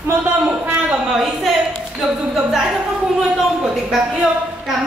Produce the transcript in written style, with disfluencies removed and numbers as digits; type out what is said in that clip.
Motor một pha GMIC được dùng rộng rãi trong các khu nuôi tôm của tỉnh Bạc Liêu, Cà.